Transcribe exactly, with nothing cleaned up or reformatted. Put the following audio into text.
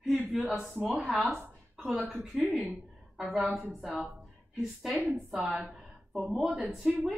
He built a small house called a cocoon around himself. He stayed inside for more than two weeks.